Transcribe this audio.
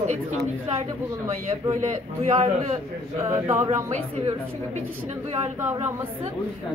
Etkinliklerde bulunmayı, böyle duyarlı davranmayı seviyoruz. Çünkü bir kişinin duyarlı davranması